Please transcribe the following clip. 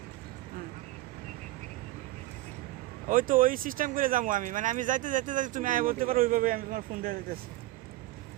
হ্যাঁ, ওই তো ওই সিস্টেম করে যাবো আমি, মানে আমি যাইতে যাইতে যাইতে তুমি আয় বলতে পারো, ওইভাবে আমি তোমার ফোন দিয়ে যাইতেছি।